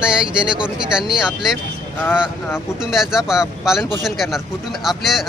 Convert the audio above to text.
नाही आहे जेणेकरून की त्यांनी आपले कुटुंबियाचा पालनपोषण करणार, कुटुंब आपले.